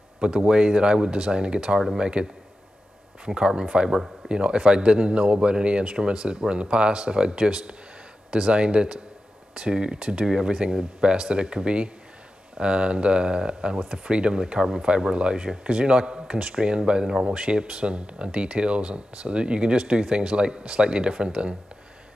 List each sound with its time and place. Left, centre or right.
0.2 s speech: centre
3.3 s speech: centre